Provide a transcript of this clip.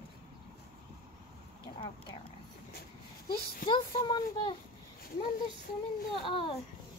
Get out, Gareth. There's still some on the... Mom, there's some in the.